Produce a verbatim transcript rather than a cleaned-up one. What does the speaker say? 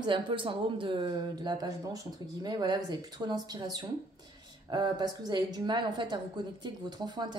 Vous avez un peu le syndrome de, de la page blanche, entre guillemets, voilà, vous n'avez plus trop d'inspiration, euh, parce que vous avez du mal en fait à reconnecter avec votre enfant intérieur.